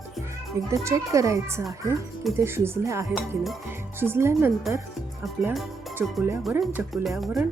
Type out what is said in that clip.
एकदा चेक करायचं आहे की ते शिजले आहेत की नाही. शिजल्यानंतर आपल्या चकुल्या, वरण चकुल्या, वरण.